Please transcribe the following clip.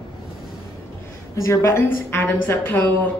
Those are your buttons, Adam Zupko.